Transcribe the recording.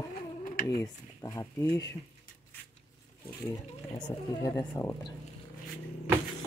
Isso, do carrapicho. Deixa eu ver, essa aqui já é dessa outra.